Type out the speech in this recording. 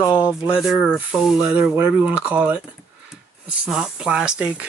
All leather or faux leather, whatever you want to call it. It's not plastic.